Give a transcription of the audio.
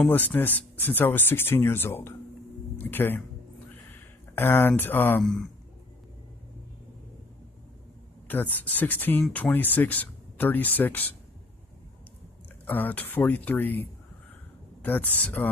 Homelessness since I was 16 years old. Okay. And that's 16, 26, 36 to 43. That's